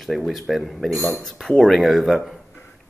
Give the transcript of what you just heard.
They always spend many months poring over.